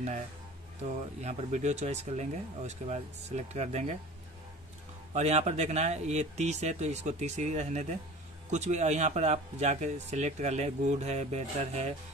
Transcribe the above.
है। तो यहाँ पर वीडियो चॉइस कर लेंगे और उसके बाद सेलेक्ट कर देंगे। और यहाँ पर देखना है ये 30 है तो इसको 30 ही रहने दें। कुछ भी यहाँ पर आप जाके सेलेक्ट कर लें, गुड है, बेटर है।